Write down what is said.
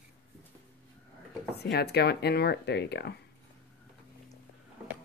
See how it's going inward? There you go.